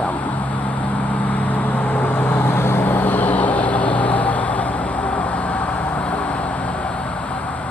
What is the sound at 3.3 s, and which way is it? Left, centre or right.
Vehicle, left.